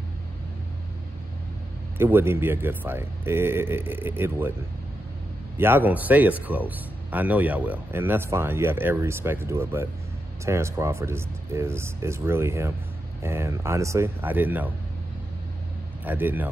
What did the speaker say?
It wouldn't even be a good fight. It wouldn't. Y'all gonna say it's close. I know y'all will, and that's fine. You have every respect to do it, but Terence Crawford is really him. And honestly, I didn't know. I didn't know.